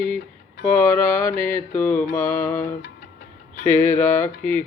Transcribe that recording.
পরাণে তোমার, সে রাখি।